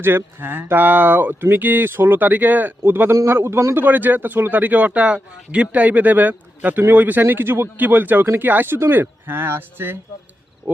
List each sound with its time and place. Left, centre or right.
0.0 s speech: right
3.8 s speech: right